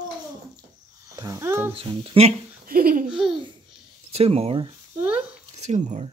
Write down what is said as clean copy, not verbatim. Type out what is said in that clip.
Takaw saan? Nge! Still more. Still more.